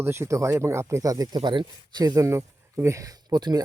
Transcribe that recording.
প্রদর্শিত হয় এবং আপনি তা দেখতে পারেন। সেই জন্য প্রথমে।